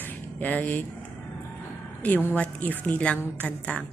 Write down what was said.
Yung What If nilang kanta.